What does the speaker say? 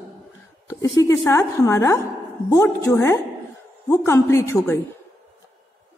तो इसी के साथ हमारा बोट जो है वो कंप्लीट हो गई।